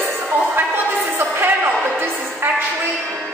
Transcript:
I thought this is a panel, but this is actually